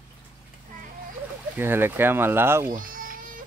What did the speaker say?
Que se le quema el agua.